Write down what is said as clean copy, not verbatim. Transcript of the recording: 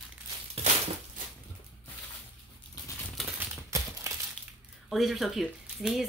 Oh, these are so cute. These